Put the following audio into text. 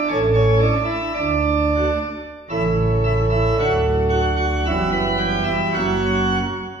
(no speech)